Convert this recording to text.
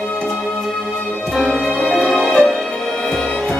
(no speech)